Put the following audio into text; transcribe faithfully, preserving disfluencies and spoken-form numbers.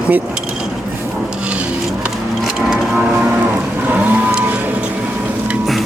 มี